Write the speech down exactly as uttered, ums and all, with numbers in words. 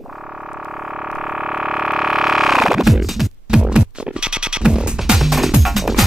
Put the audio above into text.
(no speech)